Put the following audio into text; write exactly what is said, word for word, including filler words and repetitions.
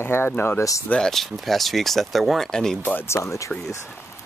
I had noticed that in the past few weeks that there weren't any buds on the trees.